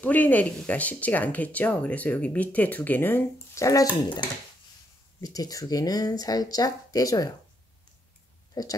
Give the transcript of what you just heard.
뿌리 내리기가 쉽지가 않겠죠. 그래서 여기 밑에 두 개는 잘라줍니다. 밑에 두 개는 살짝 떼줘요. 살짝.